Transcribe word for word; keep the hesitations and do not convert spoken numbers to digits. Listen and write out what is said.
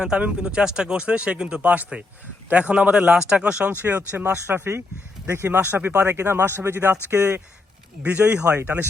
তামিম কিন্তু চেষ্টা করছে, সে কিন্তু পারছে। তো এখন আমাদের লাস্ট আকর্ষণ, সে হচ্ছে মাশরাফি। দেখি মাশরাফি পারে কিনা। মাশরাফি যদি আজকে বিজয়ী হয় তাহলে।